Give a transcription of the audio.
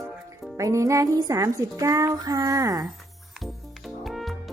ไปในหน้าที่ 39 ค่ะ